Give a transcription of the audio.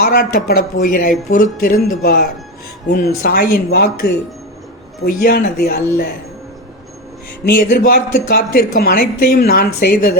பாராட்டப்பட போகிறாய். பொறுத்திருந்து பார். உன் சாயின் வாக்கு பொய்யானது அல்ல. நீ எதிர்பார்த்து காத்திருக்கும் அனைத்தையும் நான் செய்தது.